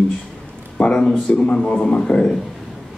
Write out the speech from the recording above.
Para não ser uma nova Macaé.